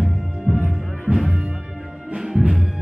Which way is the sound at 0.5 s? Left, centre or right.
Centre.